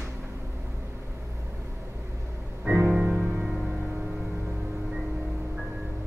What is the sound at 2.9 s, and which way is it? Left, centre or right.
Music, centre.